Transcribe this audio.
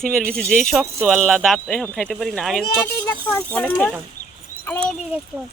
সিমের বেশি যেই শক্ত, আল্লাহ, দাঁত এখন খাইতে পারি না, আগে অনেক খাইতাম।